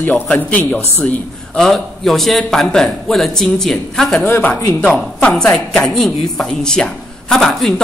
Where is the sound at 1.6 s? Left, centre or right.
Centre.